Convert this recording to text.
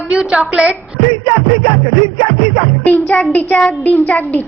You chocolate. Dhinchaak डिचाक Dhinchaak.